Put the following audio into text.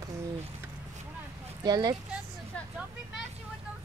Yeah, let's. Don't be messy with those.